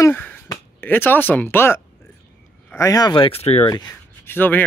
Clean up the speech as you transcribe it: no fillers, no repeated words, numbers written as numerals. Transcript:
It's awesome, but I have a X3 already. She's over here.